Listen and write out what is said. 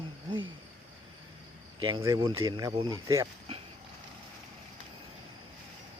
แกงใส่บุญเสียนครับผมนี่แซ่บ